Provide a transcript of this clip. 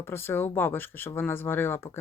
Просила у бабушки, щоб вона зварила, поки.